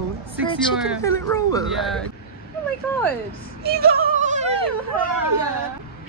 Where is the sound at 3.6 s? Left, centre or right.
Right.